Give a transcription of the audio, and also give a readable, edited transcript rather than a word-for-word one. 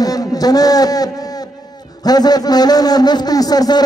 جناب حضرت مولانا مفتی سردار۔